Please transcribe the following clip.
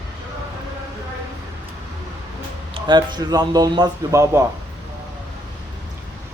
Hep şırdan da olmaz ki baba.